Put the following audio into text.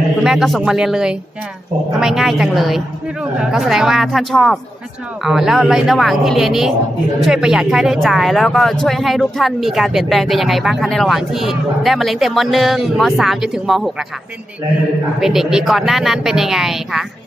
คุณแม่ก็ส่งมาเรียนเลย จ้ะ ทำไมง่ายจังเลย ไม่รู้ค่ะ ก็แสดงว่าท่านชอบ เขาชอบ อ๋อแล้วระหว่างที่เรียนนี้ช่วยประหยัดค่าใช้จ่าย แล้วก็ช่วยให้ลูกท่านมีการเปลี่ยนแปลงตัวยังไงบ้างคะในระหว่างที่ได้มาเรียนแต่ม.1 ม.3 จนถึงม.6 ละค่ะ เป็นเด็ก เป็นเด็กดีก่อนหน้านั้นเป็นยังไงคะ?